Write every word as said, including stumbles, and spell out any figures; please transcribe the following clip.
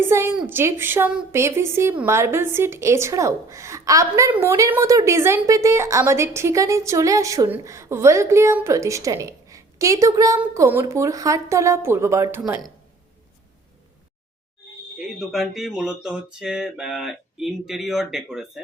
Design, gypsum, P V C, marble sheet, এছাড়াও আপনার মনের মতো ডিজাইন পেতে আমাদের ঠিকানায় চলে আসুন ওয়েলগ্লিয়াম প্রতিষ্ঠানে, কেতুগ্রাম, কোমরপুর, হাটতলা, পূর্ব বর্ধমান। এই দোকানটি মূলত হচ্ছে ইন্টেরিয়র ডেকোরেশন।